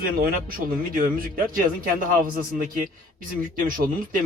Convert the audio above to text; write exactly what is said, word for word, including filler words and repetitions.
Üzerinde oynatmış olduğum video ve müzikler cihazın kendi hafızasındaki bizim yüklemiş olduğumuz.